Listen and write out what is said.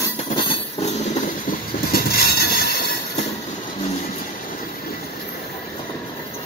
(no speech)